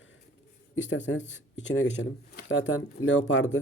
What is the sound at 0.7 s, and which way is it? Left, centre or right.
Speech, left.